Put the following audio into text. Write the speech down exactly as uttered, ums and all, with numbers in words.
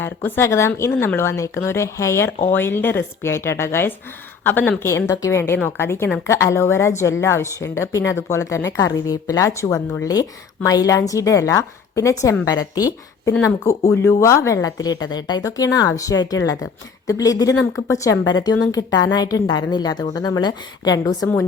എല്ലാവർക്കും സ്വാഗതം. ഇന്ന് നമ്മൾ വന്നേക്കുന്ന ഒരു ഹെയർ ഓയിലിന്റെ റെസിപ്പി ആയിട്ടാട്ടോ ഗൈസ്. അപ്പം നമുക്ക് എന്തൊക്കെ വേണ്ടേ നോക്കാം. അതിലേക്ക് നമുക്ക് aloe vera gel ആവശ്യമുണ്ട്. പിന്നെ അതുപോലെ തന്നെ കറിവേപ്പില, ചുവന്നുള്ളി, മൈലാഞ്ചിയുടെ ഇല, പിന്നെ ചെമ്പരത്തി, പിന്നെ നമുക്ക് ഉലുവ വെള്ളത്തിലിട്ടത് കേട്ടോ. ഇതൊക്കെയാണ് ആവശ്യമായിട്ടുള്ളത്. ഇതിൽ ഇതിൽ നമുക്കിപ്പോൾ ചെമ്പരത്തി ഒന്നും കിട്ടാനായിട്ടുണ്ടായിരുന്നില്ല. അതുകൊണ്ട് നമ്മൾ രണ്ടു ദിവസം മുന്നേ.